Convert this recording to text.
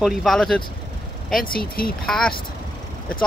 Fully valeted, NCT passed. It's